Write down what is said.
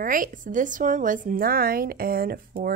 Alright, so this one was 9 and 4.